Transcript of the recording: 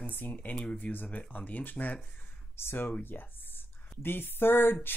Haven't seen any reviews of it on the internet, so yes. The third